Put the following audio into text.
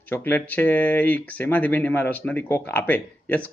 Chocolate છે એ શેમાંથી બેન, એમાં રસ નથી, કોક આપે. યસ.